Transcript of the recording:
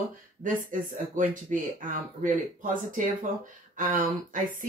This is going to be really positive. I see.